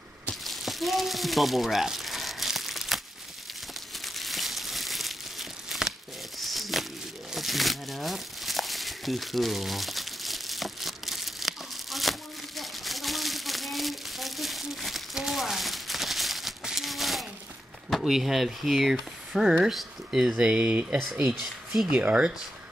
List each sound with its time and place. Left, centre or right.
0.3 s a sound: centre
4.0 s crumpling: centre
17.8 s speech: centre